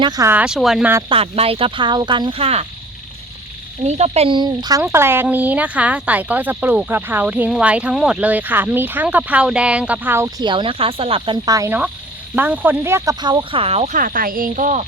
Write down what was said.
นะคะ ชวนมาตัดใบกะเพรากันค่ะ อันนี้ก็เป็นทั้งแปลงนี้นะคะต่ายก็จะปลูกกะเพราทิ้งไว้ทั้งหมดเลยค่ะ มีทั้งกะเพราแดงกะเพราเขียวนะคะ สลับกันไปเนาะบางคนเรียกกะเพราขาวค่ะต่ายเองก็